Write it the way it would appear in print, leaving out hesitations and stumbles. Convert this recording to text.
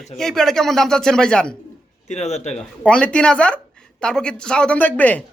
এই পেয়ারটা কেমন দাম চাচ্ছেন ভাইজান? 3000 টাকা। অনলি 3000। তারপর কি চাওয়া দাম থাকবে?